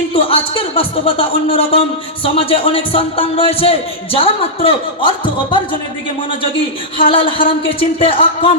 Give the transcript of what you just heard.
কিন্তু আজকের বাস্তবতা অন্যরকম। সমাজে অনেক সন্তান রয়েছে যারা মাত্র অর্থ উপার্জনের দিকে মনোযোগী, হালাল হারামকে চিনতে অক্ষম।